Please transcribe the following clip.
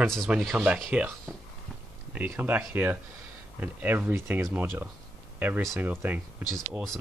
Difference is when you come back here. Now you come back here and everything is modular. Every single thing, which is awesome.